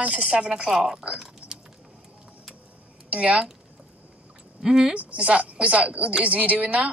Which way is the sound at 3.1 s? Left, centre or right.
Right.